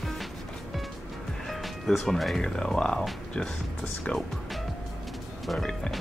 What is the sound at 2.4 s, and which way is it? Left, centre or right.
Speech, centre.